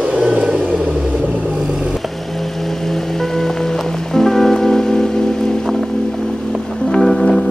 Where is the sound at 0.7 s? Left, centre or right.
Right.